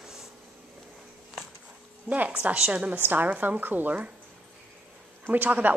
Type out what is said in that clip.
Next, I show them a styrofoam cooler, and we talk about